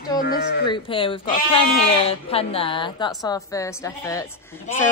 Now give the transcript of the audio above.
Done this group here, we've got a pen here, pen there. That's our first effort. So.